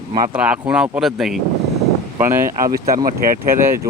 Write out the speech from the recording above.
માત્ર આ ખૂણા ઉપર જ નહીં, પણ આ વિસ્તારમાં ઠેર ઠેર.